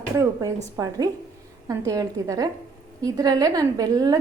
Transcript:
ಸಕ್ಕರೆ ಉಪಯೋಗಿಸ್ಬಾಡ್ರಿ ಅಂತ ಹೇಳ್ತಿದ್ದಾರೆ. ಇದರಲ್ಲೇ ನಾನು ಬೆಲ್ಲ.